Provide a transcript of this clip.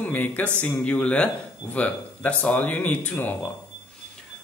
Make a singular verb. That's all you need to know about.